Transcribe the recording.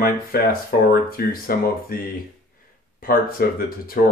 Might fast forward through some of the parts of the tutorial.